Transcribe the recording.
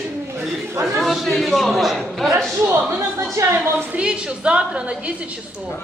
Хорошо, мы назначаем вам встречу завтра на 10 часов.